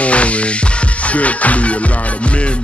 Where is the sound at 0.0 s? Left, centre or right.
Left.